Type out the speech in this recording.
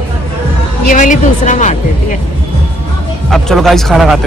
ये वाली दूसरा मार देती है। अब चलो गाइस खाना खाते हैं।